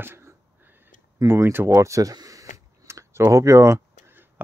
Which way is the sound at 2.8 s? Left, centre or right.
Right.